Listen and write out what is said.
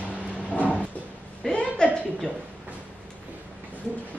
Be ka thip jok.